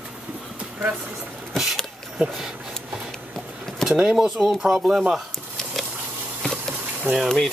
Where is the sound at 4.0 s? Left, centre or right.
Centre.